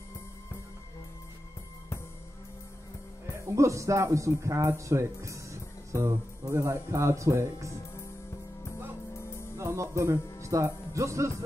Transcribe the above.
I'm going to start with some card tricks. So, they like card tricks. No, I'm not going to start. Just as